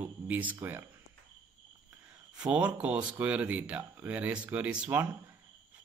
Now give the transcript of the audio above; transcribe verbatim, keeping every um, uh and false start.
B square. Four cos square theta, where a square is one.